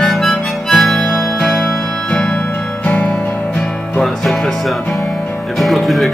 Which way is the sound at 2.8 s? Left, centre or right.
Left.